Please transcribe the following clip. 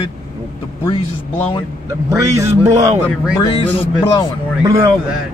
The breeze is blowing. The breeze is blowing. The breeze is blowing. Blowing.